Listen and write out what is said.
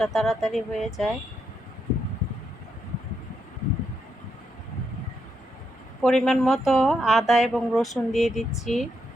তাড়াতাড়ি হয়ে যায়। পরিমাণ মতো আদা এবং রসুন দিয়ে দিচ্ছি।